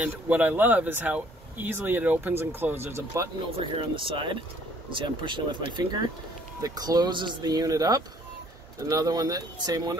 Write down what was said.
And what I love is how easily it opens and closes. There's a button over here on the side. You see I'm pushing it with my finger that closes the unit up. Another one, that same one